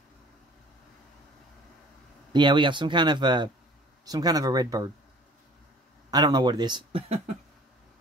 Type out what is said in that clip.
Yeah, we got some kind of a red bird. I don't know what it is.